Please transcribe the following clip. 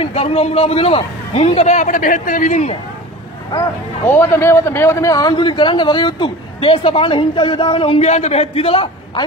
ගරු නම්බුනාම දෙනවා. මුන්ට බෑ අපිට බෙහෙත් එක විදින්න. ඕවට මේවට මේ ආණ්ඩුවෙන් කරන්න වගේ යුතු දේශපාලන හිංසාව යොදාගෙන උන්ගේ යන්න බෙහෙත් විදලා.